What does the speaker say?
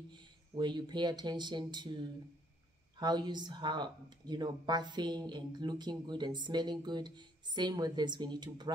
where you pay attention to how you know, bathing and looking good and smelling good. Same with this, we need to brush.